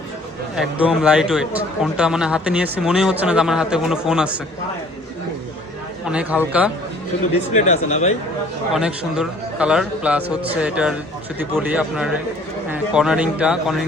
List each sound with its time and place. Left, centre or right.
0.5 s a man's voice: centre
6.1 s a man's voice: centre
7.5 s speech: left
8.7 s a man's voice: centre